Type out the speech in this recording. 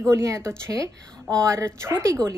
गोलियां हैं तो 6 और छोटी गोली।